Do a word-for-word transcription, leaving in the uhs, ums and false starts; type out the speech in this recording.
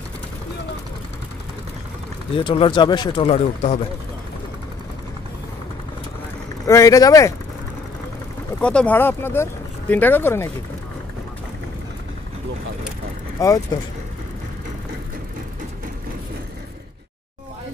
যে ট্রলার যাবে সে ট্রলারে উঠতে হবে। এটা যাবে? কত ভাড়া আপনাদের? তিন টাকা করে নাকি? ওই তো।